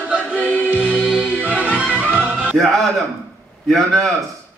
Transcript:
يا عالم، يا ناس.